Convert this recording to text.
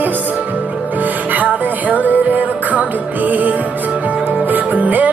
How the hell did it ever come to be? When